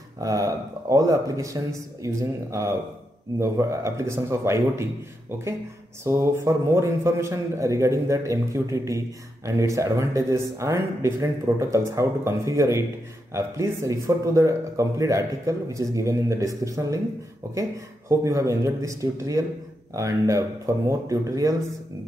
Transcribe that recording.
all the applications using the applications of IoT. Okay, so for more information regarding that MQTT and its advantages and different protocols, how to configure it, please refer to the complete article which is given in the description link. Okay, hope you have enjoyed this tutorial, and for more tutorials,